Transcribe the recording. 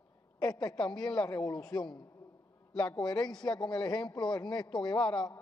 Esta es también la revolución, la coherencia con el ejemplo de Ernesto Guevara.